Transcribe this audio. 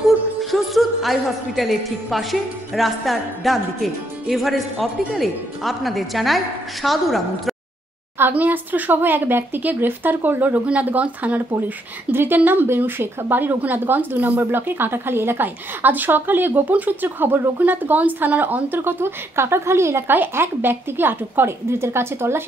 Sushruta I হসপিটালের ঠিক পাশে রাস্তার ডান দিকে এভারেস্ট অপটিক্যালে আপনাদের জানাই সাদর আমন্ত্রণ। আগ্নেয়াস্ত্র সহ এক ব্যক্তিকে গ্রেফতার করল রঘুনাথগঞ্জ থানার পুলিশ। ধৃতের নাম বেনু শেখ, বাড়ি রঘুনাথগঞ্জ 2 নম্বর ব্লকের কাটাখালী এলাকায়। আজ সকালে গোপন সূত্রে খবর, রঘুনাথগঞ্জ থানার অন্তর্গত কাটাখালী এলাকায় এক ব্যক্তিকে আটক করে। ধৃতের কাছে তল্লাশি।